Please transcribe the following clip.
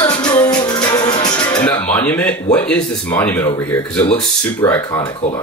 And that monument, what is this monument over here? Because it looks super iconic. Hold on.